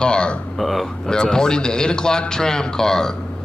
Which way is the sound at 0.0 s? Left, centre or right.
Left.